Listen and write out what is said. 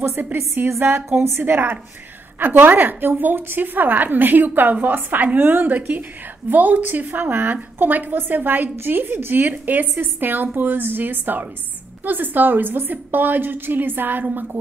Você precisa considerar. Agora eu vou te falar, meio com a voz falhando aqui, vou te falar como é que você vai dividir esses tempos de stories. Nos stories você pode utilizar uma